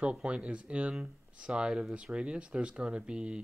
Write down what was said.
Control point is inside of this radius, there's going to be